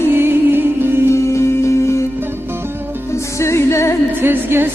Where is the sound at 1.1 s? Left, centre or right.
Left.